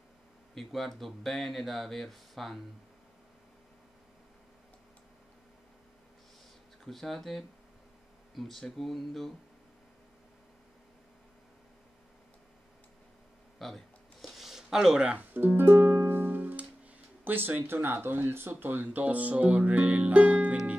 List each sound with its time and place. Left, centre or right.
0.6 s speech: centre
6.8 s speech: centre
13.6 s a sound: centre
15.3 s music: right
18.3 s speech: right